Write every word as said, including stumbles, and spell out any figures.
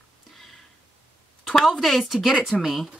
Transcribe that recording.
twelve days to get it to me.